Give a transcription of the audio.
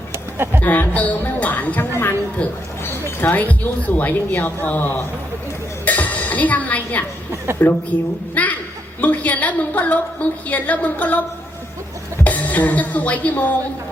ตาเติมไม่หวานช่างมันเถอะขอให้คิ้วสวยอย่างเดียวพอ อันนี้ทำอะไรเนี่ย ลบคิ้ว นั่น มึงเขียนแล้วมึงก็ลบ มึงเขียนแล้วมึงก็ลบ แล้วมึงจะสวยกี่โมง